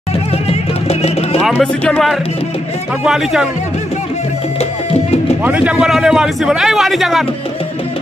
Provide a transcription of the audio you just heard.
Waaw, Messi Dionewar ak Waly Diang. Waly Diang wala ole Waly Simal ay Waly Diangane.